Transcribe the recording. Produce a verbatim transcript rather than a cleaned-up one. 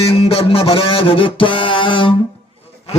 కర్మ పరే.